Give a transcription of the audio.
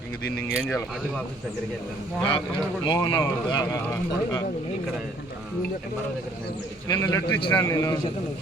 ఇంక దీన్ని ఇంకేం చేయాలి? ఆర్టీఓ ఆఫీస్ దగ్గరికి వెళ్ళాము. మోహన్. ఇక్కడ ఎంఆర్ఓ దగ్గర సైన్ పెట్టించాము. నిన్న లెటర్ ఇచ్చినాను నేను.